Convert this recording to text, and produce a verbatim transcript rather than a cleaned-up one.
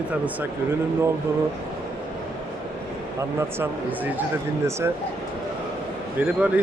Tanısak, ürünün ne olduğunu anlatsan, izleyici de dinlese beni böyle.